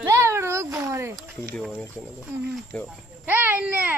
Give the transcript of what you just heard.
তুমি দিও, আমি আছি না। দিও। হ্যাঁ।